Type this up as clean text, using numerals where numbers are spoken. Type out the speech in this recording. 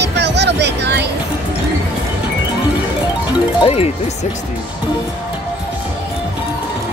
For a little bit, guys. Hey, 360.